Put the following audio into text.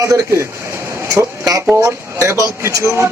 তাদেরকে কাপড় এবং কিছু।